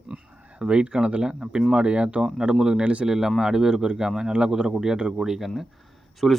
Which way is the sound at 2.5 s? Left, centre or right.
Centre.